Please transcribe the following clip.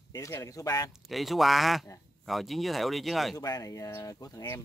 Tiếp theo là cây số 3. Cây số 3 ha. Dạ. Rồi Chiến giới thiệu đi Chiến ơi. Cây số 3 này của thằng em.